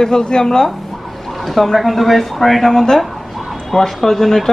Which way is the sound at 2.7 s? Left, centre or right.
Centre.